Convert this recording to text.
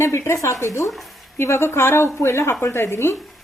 ಬಿಟ್ರೆ ಸಾಕು ಇದು. ಇವಾಗ ಖಾರ ಉಪ್ಪು ಎಲ್ಲ ಹಾಕೊಳ್ತಾ ಇದ್ದೀನಿ.